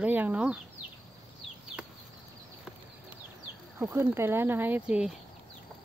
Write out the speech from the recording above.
หรือยังเนาะ เขาขึ้นไปแล้วนะคะ FC.